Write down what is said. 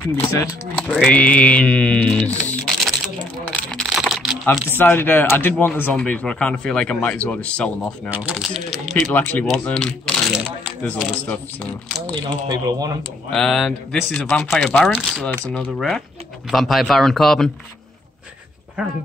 Can be said. Brains. I've decided I did want the zombies, but I kind of feel like I might as well just sell them off now because people actually want them, and there's other stuff. So Well, you know, people want them. And this is a Vampire Baron, so that's another rare. Vampire Baron Carbon. Baron.